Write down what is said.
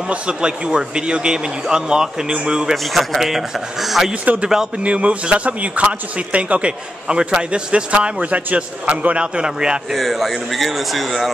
Almost looked like you were a video game and you'd unlock a new move every couple games. Are you still developing new moves? Is that something you consciously think, okay, I'm going to try this this time, or is that just I'm going out there and I'm reacting? Yeah, like in the beginning of the season, I